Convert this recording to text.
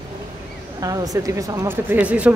ଆଉ ସେଥିପାଇଁ ସମସ୍ତେ ଫ୍ରେଶ୍ ହେଇ ସବୁ।